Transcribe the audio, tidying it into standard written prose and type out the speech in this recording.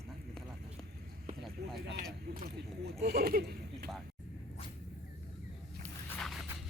นะอย่าสลัดนะ สลัดไปครับ โอ้โห ปาก